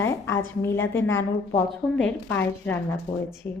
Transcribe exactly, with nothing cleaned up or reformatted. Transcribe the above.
আজ মিলাদে নানুর পছন্দের পায়েস রান্না করেছি।